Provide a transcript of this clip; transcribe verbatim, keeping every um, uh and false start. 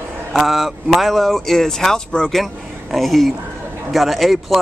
Uh, Milo is housebroken, and he got an A plus.